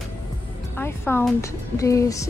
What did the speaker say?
I found these